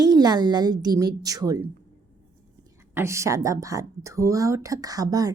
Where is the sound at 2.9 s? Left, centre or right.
Centre.